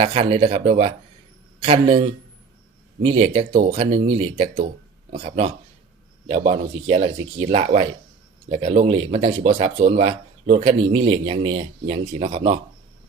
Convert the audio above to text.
ละคันเลยนะครับด้วยว่า คันหนึ่ง มีเลขจักโตคันหนึ่งมีเลขจักโตนะครับเนาะ เดี๋ยวบ่าวนงสิเขียนแล้วก็สิขีดละไว้ แล้วก็ลงเลขมันจังสิบ่สับสนว่ารถคันนี้มีเลขหยังแหน่หยังสิเนาะครับเนาะ